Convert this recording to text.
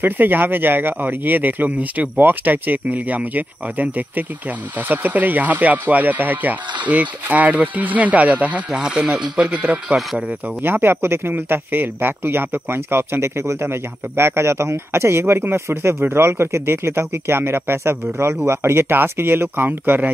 फिर से यहाँ पे जाएगा और ये देख लो mystery box type से एक मिल गया मुझे। और then देखते कि क्या मिलता है। सबसे पहले यहाँ पे आपको आ जाता है क्या, एक एडवर्टीजमेंट आ जाता है। यहाँ पे मैं ऊपर की तरफ कट कर देता हूँ। यहाँ पे आपको देखने को मिलता है fail back to, यहाँ पे कॉइन्स का ऑप्शन देखने को मिलता है। मैं यहाँ पे बैक आ जाता हूँ। अच्छा, एक बार को मैं फिर से विड्रॉल करके देख लेता हूँ कि क्या मेरा पैसा विड्रॉल हुआ। और ये टास्क ये लोग काउंट कर रहे हैं।